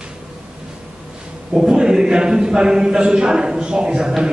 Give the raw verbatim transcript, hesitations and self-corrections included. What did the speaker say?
Oppure dire che hanno tutti pari dignità sociale, non so esattamente.